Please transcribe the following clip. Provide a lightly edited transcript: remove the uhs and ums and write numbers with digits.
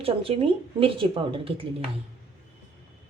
चमचे मी मिरची पावडर घेतलेली आहे.